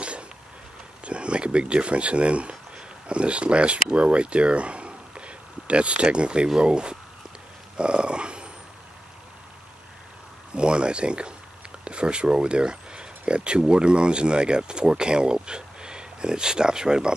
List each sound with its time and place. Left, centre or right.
1.0 s speech: right
7.7 s a sound: right
10.5 s speech: right